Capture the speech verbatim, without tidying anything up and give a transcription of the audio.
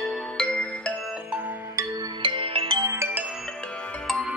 (no speech)